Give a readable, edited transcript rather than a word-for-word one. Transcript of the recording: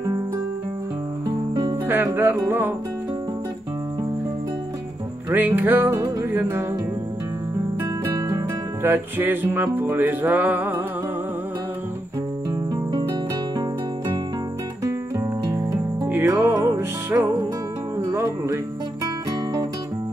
And that love wrinkle your nose that chased my foolish heart. You're so lovely.